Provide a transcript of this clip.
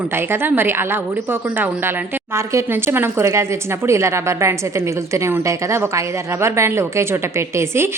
ఉంటాయి కదా. మరి అలా ఊడిపోకుండా ఉండాలంటే మార్కెట్ నుంచి మనం కూరగాయలు తెచ్చినప్పుడు ఇలా రబ్బర్ బ్యాండ్స్ అయితే మిగులుతూనే ఉంటాయి కదా. ఒక 5-6 రబ్బర్ బ్యాండ్లు ఒకే చోట పెట్టేసి